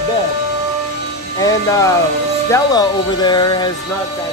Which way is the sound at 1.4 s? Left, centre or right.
Centre.